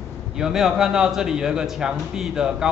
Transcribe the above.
有没有看到这里有一个墙壁的高？